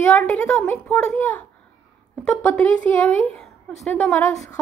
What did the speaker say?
Aunty ने तो हमें फोड़ दिया, तो पतली सी है भाई, उसने तो हमारा।